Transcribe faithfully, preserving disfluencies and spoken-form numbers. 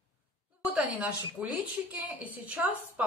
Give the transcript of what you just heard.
Вот они, наши куличики. И сейчас